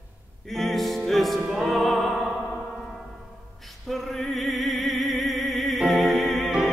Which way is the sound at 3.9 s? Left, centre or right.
Centre.